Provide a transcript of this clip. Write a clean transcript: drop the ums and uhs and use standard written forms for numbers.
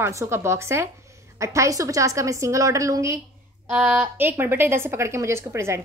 500 का बॉक्स है, 2850 का मैं सिंगल ऑर्डर लूँगी। एक मिनट बेटा, इधर से पकड़ के मुझे इसको प्रेजेंट।